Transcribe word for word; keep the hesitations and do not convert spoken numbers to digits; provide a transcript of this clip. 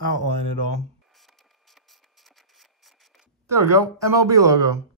outline it all. There we go, M L B logo.